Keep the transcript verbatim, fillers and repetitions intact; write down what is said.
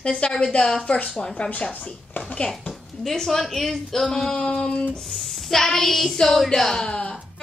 Let's start with the first one from Chelsea. Okay. This one is um, Um, Saddy Soda.